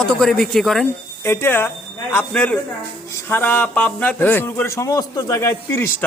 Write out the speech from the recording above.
কত করে বিক্রি করেন? এটা আপনার সারা পাবনা থেকে শুরু করে সমস্ত জায়গায় 30 টাকা।